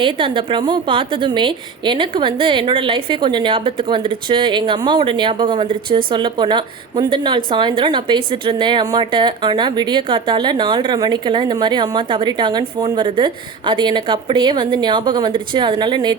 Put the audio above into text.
நேற்று அந்த ப்ரமோ பார்த்ததுமே எனக்கு வந்து என்னோடய லைஃபே கொஞ்சம் ஞாபகத்துக்கு வந்துடுச்சு. எங்கள் அம்மாவோட ஞாபகம் வந்துடுச்சு. சொல்லப்போனால் முந்தின நாள் சாயந்தரம் நான் பேசிகிட்டு இருந்தேன் அம்மாட்ட. ஆனால் விடிய காத்தால 4:30 மணிக்கெல்லாம் இந்த மாதிரி அம்மா தவறிட்டாங்கன்னு ஃபோன் வருது. அது எனக்கு அப்படியே வந்து ஞாபகம் வந்துடுச்சு. அதனால நேற்று